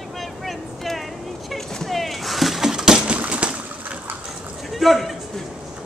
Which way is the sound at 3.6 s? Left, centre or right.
Right.